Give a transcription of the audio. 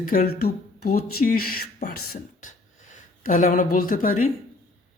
Equal to 25%। তাহলে আমরা বলতে পারি।